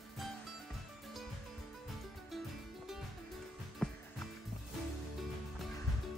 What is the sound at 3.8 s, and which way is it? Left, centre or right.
Music, centre.